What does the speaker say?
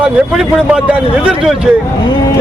ఎప్పుడిప్పుడు దాన్ని ఎదురు చూసి.